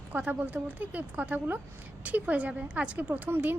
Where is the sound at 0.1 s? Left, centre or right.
Centre.